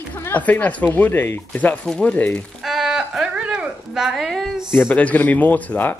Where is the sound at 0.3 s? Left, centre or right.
Left.